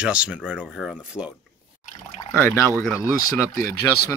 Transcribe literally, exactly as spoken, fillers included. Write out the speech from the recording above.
Adjustment right over here on the float. All right, now we're gonna loosen up the adjustment.